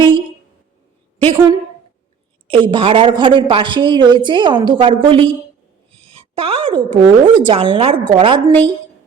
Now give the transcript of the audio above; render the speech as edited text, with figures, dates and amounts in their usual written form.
দেখুন, এই ভাড়ার ঘরের পাশেই রয়েছে অন্ধকার গলি, তার উপর জানলার গরাদ নেই।